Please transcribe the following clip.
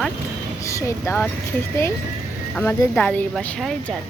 সেই দাওয়াত খেতেই আমাদের দাদির বাসায় যাচ্ছি।